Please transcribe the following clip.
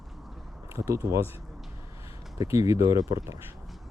А тут у вас такий відеорепортаж.